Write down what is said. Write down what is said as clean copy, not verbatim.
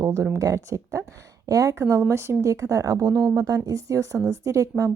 Olurum gerçekten. Eğer kanalıma şimdiye kadar abone olmadan izliyorsanız direktmen